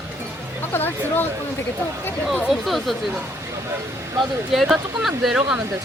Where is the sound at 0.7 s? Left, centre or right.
Left.